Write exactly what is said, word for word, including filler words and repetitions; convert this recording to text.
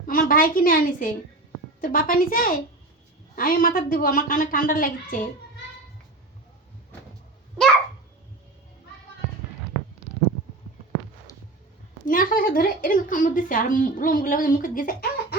আমার ভাই কিনে আনিছে, তোর বাপা নিছে, আমি মাথার দিব, আমার কানে ঠান্ডা লাগছে। না, সাথে ধরে এরকম কামড় দিছে আর লোমগুলো মুখে গেছে।